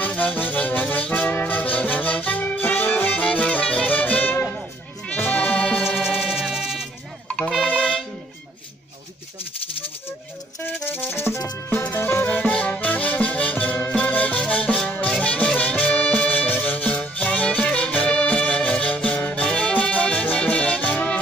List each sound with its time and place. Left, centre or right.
0.0 s music: left
5.8 s music: centre
7.2 s music: centre
10.6 s music: left